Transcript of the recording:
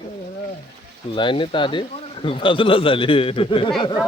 लाईनीत आले, बाजूला झाले.